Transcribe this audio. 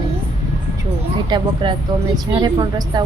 જો ઘેટા બકરા તો અમે જ્યારે પણ રસ્તા.